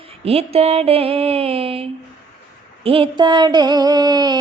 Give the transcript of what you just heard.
ఇతడే ఇతడే.